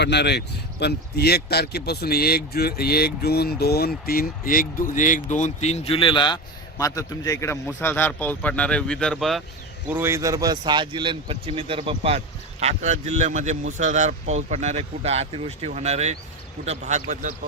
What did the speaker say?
पडणार आहे. पण 1 तारखेपासून 1 जून, 2, 3, 1, 2, 3 जुलैला मात्र तुमच्या इकडे मुसळधार पाऊस पडणार आहे. विदर्भ, पूर्व विदर्भ 6 जिल्हे आणि पश्चिम विदर्भ 5, 11 जिल्ह्यामध्ये मुसळधार पाऊस पडणार आहे. कुठं अतिवृष्टी होणार आहे, कुठं भाग बदलत पाऊस.